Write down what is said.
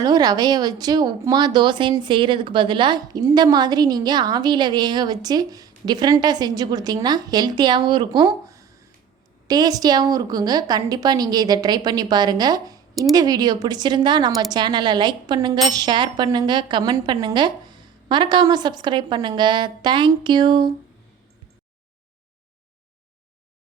ரவையை வச்சு உப்புமா தோசைன்னு செய்கிறதுக்கு பதிலாக இந்த மாதிரி நீங்கள் ஆவியில் வேக வச்சு டிஃப்ரெண்ட்டாக செஞ்சு கொடுத்தீங்கன்னா ஹெல்த்தியாகவும் இருக்கும், டேஸ்டியாகவும் இருக்குங்க. கண்டிப்பாக நீங்கள் இதை ட்ரை பண்ணி பாருங்கள். இந்த வீடியோ பிடிச்சிருந்தா நம்ம சேனலை லைக் பண்ணுங்கள், ஷேர் பண்ணுங்கள், கமெண்ட் பண்ணுங்கள், மறக்காமல் சப்ஸ்கிரைப் பண்ணுங்கள். Thank you.